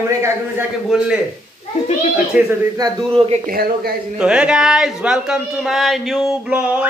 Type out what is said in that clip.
कैमरे के आगे में जाके बोल ले अच्छे से, तो इतना दूर होके हेलो गाइस। तो hey guys, welcome to my new blog.